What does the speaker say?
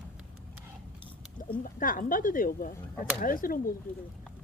엄마, 나 안 봐도 돼, 여보야. 그냥 안 봐도 돼. 자연스러운 모습으로.